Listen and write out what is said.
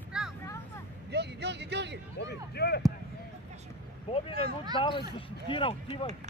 Георги, Георги, Георги! Боби, отивай, бе! Боби, не му давай, защитира, отивай!